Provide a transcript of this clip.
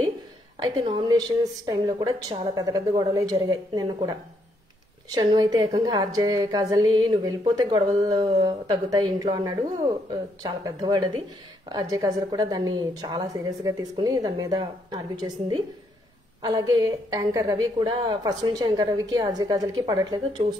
అయితే నామినేషన్స్ టైంలో కూడా చాలా పెద్ద పెద్ద గొడవలే జరిగాయి. నిన్న కూడా షన్ను అయితే ఏకంగా ఆర్జే కాజల్ని నువ్వు వెళ్ళిపోతే గొడవలు తగ్గుతాయి ఇంట్లో అన్నాడు. చాలా పెద్దవాడు అది. ఆర్జే కాజల్ కూడా దాన్ని చాలా సీరియస్గా తీసుకుని దాని మీద ఆర్గ్యూ చేసింది. అలాగే యాంకర్ రవి కూడా ఫస్ట్ నుంచి యాంకర్ రవికి ఆర్జే కాజల్కి పడట్లేదు.